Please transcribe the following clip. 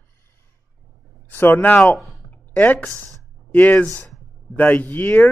So now X is the year.